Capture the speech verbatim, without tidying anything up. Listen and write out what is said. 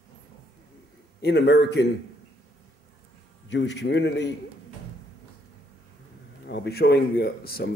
In American Jewish community, I'll be showing uh, some.